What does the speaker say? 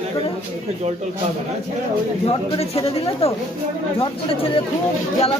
মুখে জল টল খাবে না। ঝট করে ছেড়ে দিলে তো, ঝট করে ছেড়ে খুব জ্বালা।